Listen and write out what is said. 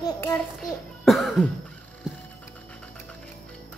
Ngerti.